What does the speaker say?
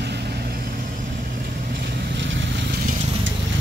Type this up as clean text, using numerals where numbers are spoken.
(no speech)